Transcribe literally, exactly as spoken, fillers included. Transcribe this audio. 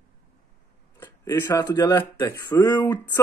És hát ugye lett egy főutca.